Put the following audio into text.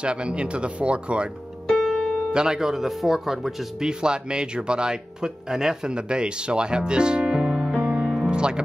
7 into the 4 chord. Then I go to the 4 chord, which is B flat major, but I put an F in the bass, so I have this, it's like a